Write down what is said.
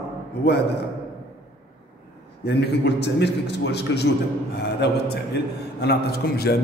هو هذا. يعني ملي كنقول التعميل كنكتبوا على شكل جذر، هذا هو التعميل. أنا عطيتكم جميع.